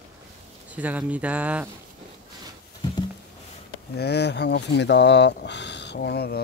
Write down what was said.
시작합니다. 예, 반갑습니다. 오늘은.